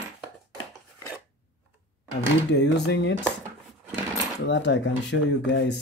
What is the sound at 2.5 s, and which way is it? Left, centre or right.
Speech, left.